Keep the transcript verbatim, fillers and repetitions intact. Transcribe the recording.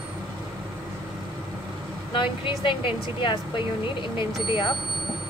Now increase the intensity as per your need. Intensity up.